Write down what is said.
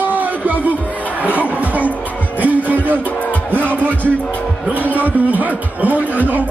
Gbavu, Ikonye, Yamochi, Numadu, Hai, Oya.